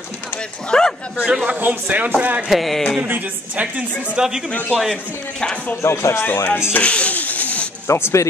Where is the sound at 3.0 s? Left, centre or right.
Right.